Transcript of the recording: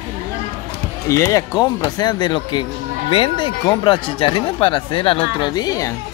Y ella compra, o sea, de lo que vende, compra chicharrines para hacer al otro día.